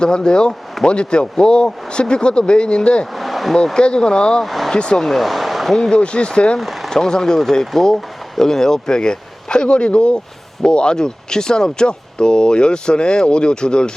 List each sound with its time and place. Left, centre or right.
0.0 s speech: left
3.1 s a sound: centre
3.8 s speech: left
4.4 s vehicle: centre
4.7 s speech: left
4.9 s speech: centre
5.7 s speech: left
6.6 s a sound: centre
6.9 s speech: centre